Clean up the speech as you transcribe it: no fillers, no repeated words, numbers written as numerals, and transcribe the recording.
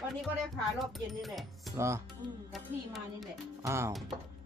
วันนี้ก็ได้ขายรอบเย็นนี่แหละ เหรอ อืมกับพี่มานี่แหละ อ้าว